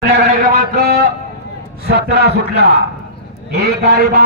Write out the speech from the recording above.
गाडी क्रमांक 17 सुटला. एक गाडी.